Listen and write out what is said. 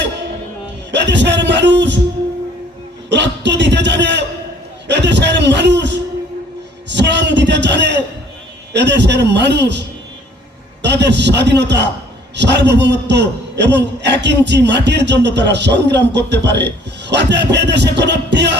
এদেশের মানুষ রক্ত দিতে জানে, এদেশের মানুষ শ্রম দিতে জানে, এদেশের মানুষ তাদের স্বাধীনতা, সার্বভৌমত্ব এবং 1 ইঞ্চি মাটির জন্য তারা সংগ্রাম করতে পারে। অতএব এদেশে কোনো পিয়ার।